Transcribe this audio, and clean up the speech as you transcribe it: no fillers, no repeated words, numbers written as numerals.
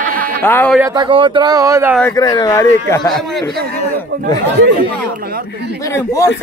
Ah, ya está con otra onda, me cree, marica. Pero en bolsa.